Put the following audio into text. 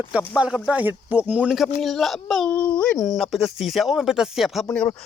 กลับบ้านแล้วครับได้เห็ดปวกหมูนึงครับนี่ละเบ้ยนับเป็นตะสีเสียโอ้มันเป็นตะเสียบครับวันนี้ครับ